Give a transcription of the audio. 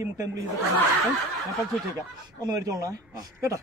മുട്ടയും പുളി ഇതൊക്കെ ഞാൻ പറിച്ചു വെച്ചേക്കാം, ഒന്ന് മേടിച്ചോളാം കേട്ടോ.